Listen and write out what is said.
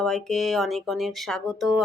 সবাইকে অনেক অনেক স্বাগত।